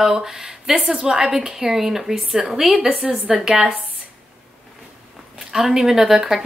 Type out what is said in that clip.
So this is what I've been carrying recently. This is the Guess, I don't even know the correct